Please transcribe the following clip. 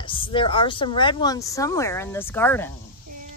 There are some red ones somewhere in this garden.